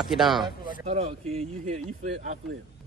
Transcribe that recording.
Get down. Hold on, kid. You hit, you flip, I flip.